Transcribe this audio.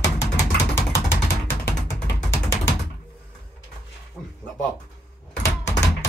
Nggak apa.